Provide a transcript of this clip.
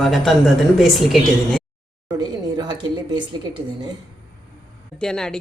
ಆವಾಗ ತಂದು ಅದನ್ನು ಬೇಯಿಸಲಿಕ್ಕೆ ಇಟ್ಟಿದ್ದೇನೆ. ನೋಡಿ, ನೀರು ಹಾಕಿ ಇಲ್ಲಿ ಬೇಯಿಸಲಿಕ್ಕೆ ಇಟ್ಟಿದ್ದೇನೆ. ಮಧ್ಯಾಹ್ನ.